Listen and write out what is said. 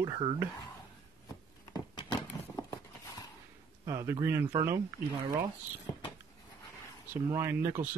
Goatherd. The Green Inferno, Eli Roth. Some Ryan Nicholson.